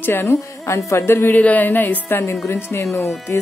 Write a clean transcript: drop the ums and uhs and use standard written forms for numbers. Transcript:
ఇచ్చాను. And further వీడియోలో అయినా ఇస్తాను దీని గురించి నేను.